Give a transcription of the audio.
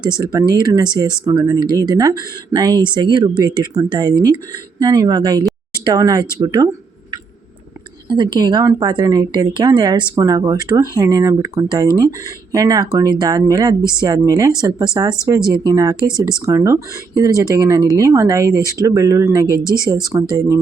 ಮತ್ತು ಸ್ವಲ್ಪ ನೀರನ್ನು ಸೇರಿಸ್ಕೊಂಡು ನಾನಿಲ್ಲಿ ಇದನ್ನು ನೈಸಾಗಿ ರುಬ್ಬಿ ಎತ್ತಿಟ್ಕೊತಾ ಇದ್ದೀನಿ. ನಾನು ಇವಾಗ ಇಲ್ಲಿ ಸ್ಟವ್ನ ಹಚ್ಬಿಟ್ಟು ಅದಕ್ಕೆ ಈಗ ಒಂದು ಪಾತ್ರೆನ ಇಟ್ಟು ಅದಕ್ಕೆ ಒಂದು 2 ಸ್ಪೂನ್ ಆಗುವಷ್ಟು ಎಣ್ಣೆನ ಬಿಟ್ಕೊತಾ ಇದ್ದೀನಿ. ಎಣ್ಣೆ ಹಾಕ್ಕೊಂಡಿದ್ದಾದಮೇಲೆ ಅದು ಬಿಸಿ ಆದಮೇಲೆ ಸ್ವಲ್ಪ ಸಾಸಿವೆ ಜೀರಿಗೆನ ಹಾಕಿ ಸಿಡಿಸ್ಕೊಂಡು ಇದ್ರ ಜೊತೆಗೆ ನಾನಿಲ್ಲಿ ಒಂದು 5 ಎಸ್ಳು ಬೆಳ್ಳುಳ್ಳಿನ ಗೆಜ್ಜಿ ಸೇರಿಸ್ಕೊತಾ ಇದ್ದೀನಿ.